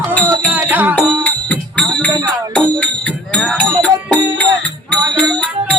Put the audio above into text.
அந்த நாள்.